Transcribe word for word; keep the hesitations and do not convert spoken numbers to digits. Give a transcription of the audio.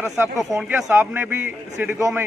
साहब को फोन किया, साहब ने भी सिडको में।